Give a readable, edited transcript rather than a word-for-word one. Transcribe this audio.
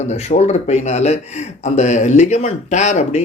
அந்த ஷோல்டர் பெயினால் அந்த ligament dare.